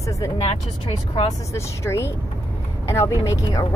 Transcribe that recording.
Says that Natchez Trace crosses the street, and I'll be making a